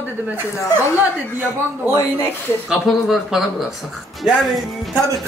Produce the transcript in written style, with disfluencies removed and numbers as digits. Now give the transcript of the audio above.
Dedi mesela. Vallahi dedi yaban domuzu. O inektir. Kapora olarak para bıraksak. Yani tabii.